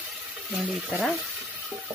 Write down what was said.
ನೋಡಿ ಈ ಥರ.